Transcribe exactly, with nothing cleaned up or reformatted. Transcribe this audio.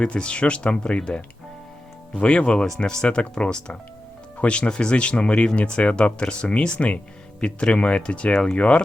Що ж там прийде. Виявилось, не все так просто. Хоч на фізичному рівні цей адаптер сумісний, підтримує T T L U R.